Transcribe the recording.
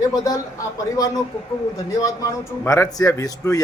એ બદલ આ પરિવારનો ખૂબ ખૂબ હું ધન્યવાદ માનું છું. મહારાજ શ્રી વિષ્ણુ.